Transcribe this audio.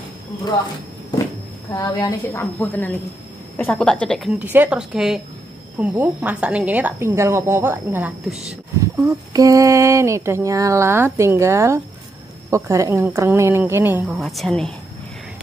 Bro. Gaweane sik sambuh tenan iki. Wis aku tak cethek geni dhisik terus gawe bumbu masak ning kene, tak tinggal ngopo-ngopo, tak tinggal adus. Oke, ini udah nyala, tinggal kok garek ngengkreng ning kene kok wajane.